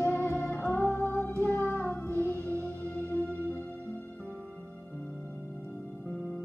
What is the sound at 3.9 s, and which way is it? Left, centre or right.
Music, left.